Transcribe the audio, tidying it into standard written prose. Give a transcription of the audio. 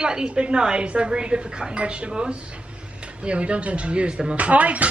I like these big knives, they're really good for cutting vegetables. Yeah, we don't tend to use them. I